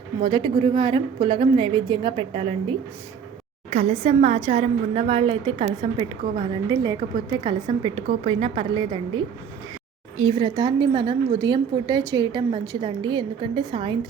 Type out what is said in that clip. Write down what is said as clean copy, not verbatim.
మొదటి గురువారం పులగం నైవేద్యంగా పెట్టాలండి. కలసం ఆచారం ఉన్న వాళ్ళైతే కలసం పెట్టుకోవాలండి, లేకపోతే కలసం పెట్టుకోకపోయినా పర్లేదండి. ఈ వ్రతాన్ని మనం ఉదయం పూటే చేయటం మంచిదండి. ఎందుకంటే సాయంత్రం.